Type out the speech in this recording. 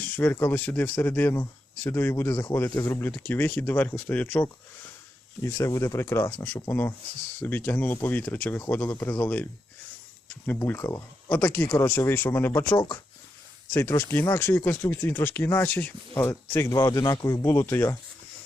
Швиркало сюди всередину, сюди і буде заходити, зроблю такий вихід доверху, стоячок. І все буде прекрасно, щоб воно собі тягнуло повітря чи виходило при заливі, щоб не булькало. Отакий, коротше, вийшов у мене бачок. Цей трошки інакшої конструкції, він трошки інакший, але цих два одинакових було, то я.